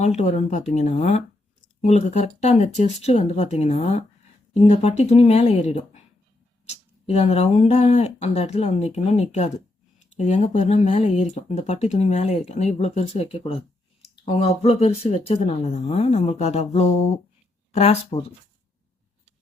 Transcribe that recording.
Fault வரும்னு பார்த்தீங்கன்னா, உங்களுக்கு கரெக்டாக அந்த செஸ்ட்டு வந்து பார்த்தீங்கன்னா இந்த பட்டி துணி மேலே ஏறிடும். இது அந்த ரவுண்டாக அந்த இடத்துல வந்து நிற்கணும், நிற்காது. இது எங்கே போயிருந்தா மேலே ஏறிக்கும். இந்த பட்டி துணி மேலே ஏறிக்கும். ஆனால் இவ்வளோ பெருசு வைக்கக்கூடாது. அவங்க அவ்வளோ பெருசு வச்சதுனால தான் நம்மளுக்கு அது அவ்வளோ கிராஸ் போகுது.